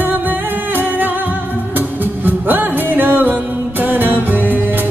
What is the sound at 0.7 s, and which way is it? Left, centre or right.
Music, right.